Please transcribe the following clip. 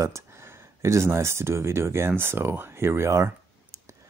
But it is nice to do a video again, so here we are.